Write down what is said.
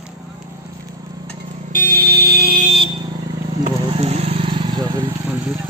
बहुत ही जागृत मंदिर।